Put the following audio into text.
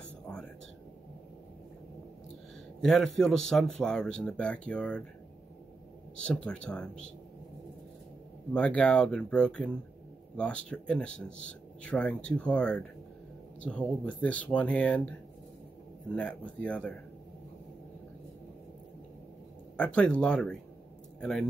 On it. It had a field of sunflowers in the backyard. Simpler times. My gal had been broken, lost her innocence, trying too hard to hold with this one hand and that with the other. I played the lottery, and I